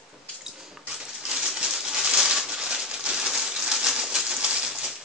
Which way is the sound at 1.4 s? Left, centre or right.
Centre.